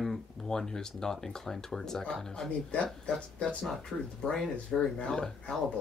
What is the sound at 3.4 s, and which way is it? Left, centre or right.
Speech, centre.